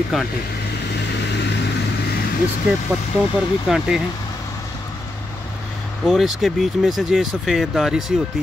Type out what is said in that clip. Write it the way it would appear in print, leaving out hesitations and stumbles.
कांटे, इसके पत्तों पर भी कांटे हैं और इसके बीच में से ये सफ़ेद धारी सी होती।